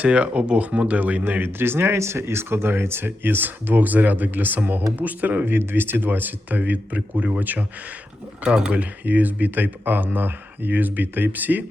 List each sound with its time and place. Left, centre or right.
0.0 s speech: right
1.2 s speech: right
8.4 s speech: centre
8.7 s speech: right